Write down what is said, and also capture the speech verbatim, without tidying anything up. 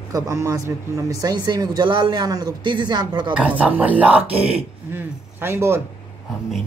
कब अम्मास में पूनम में सही सही मेरे को जलाल नहीं आना, नहीं तो तेजी से आँख भड़का दूंगा। कसम अल्लाह की। हम्म सही बोल। हमें।